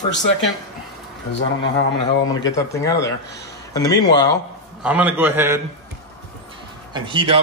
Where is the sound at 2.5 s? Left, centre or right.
Centre.